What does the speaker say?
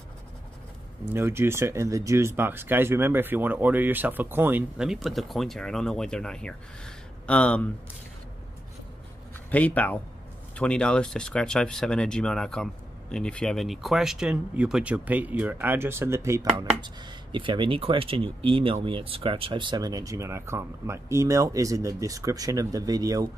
No juicer in the juice box. Guys, remember, if you want to order yourself a coin, let me put the coins here. I don't know why they're not here. PayPal, $20 to scratchlife7@gmail.com. And if you have any question, you put your address in the PayPal notes. If you have any question, you email me at scratchlife7@gmail.com. My email is in the description of the video.